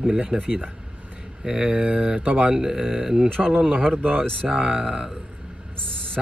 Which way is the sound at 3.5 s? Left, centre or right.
Right.